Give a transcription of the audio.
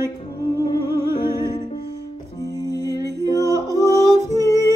I could. Filia, oh.